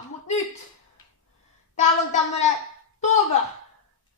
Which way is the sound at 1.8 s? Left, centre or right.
Centre.